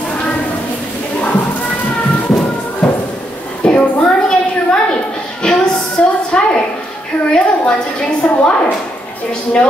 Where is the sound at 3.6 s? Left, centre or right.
Left.